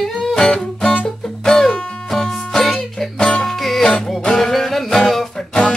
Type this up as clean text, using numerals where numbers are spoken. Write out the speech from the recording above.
Change in my pocket wasn't enough, and I'm